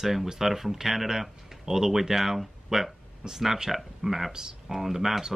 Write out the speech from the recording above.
We started from Canada all the way down, well, Snapchat maps, on the maps.